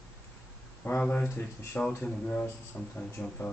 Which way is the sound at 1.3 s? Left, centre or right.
Left.